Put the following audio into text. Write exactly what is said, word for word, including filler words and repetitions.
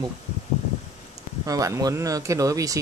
Mục mà bạn muốn kết nối pê xê.